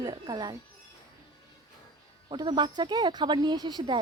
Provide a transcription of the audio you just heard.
Colour. ওটা তো বাচ্চাকে খাবার নিয়ে এসে এসে দেয়।